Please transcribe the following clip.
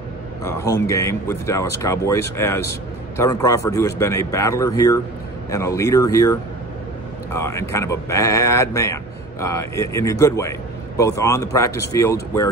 Home game with the Dallas Cowboys, as Tyrone Crawford, who has been a battler here and a leader here and kind of a bad man in a good way, both on the practice field where